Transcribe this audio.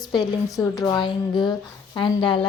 Spellings, drawing and అలా.